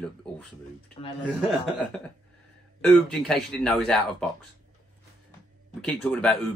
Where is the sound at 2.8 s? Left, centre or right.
Centre.